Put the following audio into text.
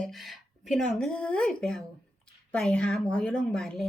พี่น้องเอ้ย ไปหาหมออยู่โรงพยาบาลแล้